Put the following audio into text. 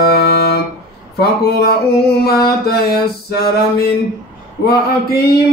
فاقرؤوا ما تيسر منه وأقيموا.